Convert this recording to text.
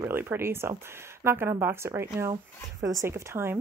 Really pretty, so I'm not going to unbox it right now for the sake of time.